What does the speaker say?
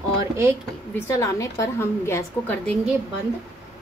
और एक विसल आने पर हम गैस को कर देंगे बंद।